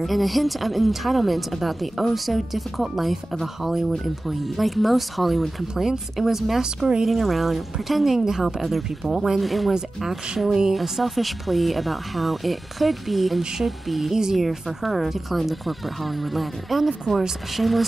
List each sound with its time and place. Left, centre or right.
0.0 s speech: centre
6.6 s speech: right
7.1 s speech: centre
10.5 s speech: centre
10.8 s speech: centre